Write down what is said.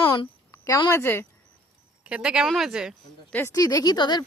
কেমন হয়েছে খেতে? কেমন হয়েছে? টেস্টি? দেখি তোদের।